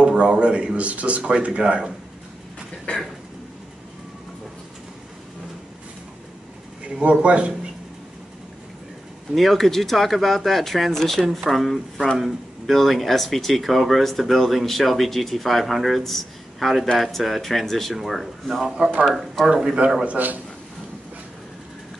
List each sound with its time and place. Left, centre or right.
0.0 s a man's voice: right
2.9 s a sound: left
7.0 s a man's voice: right
9.3 s speech: centre
18.8 s speech: right
19.4 s speech: centre
20.1 s a man's voice: right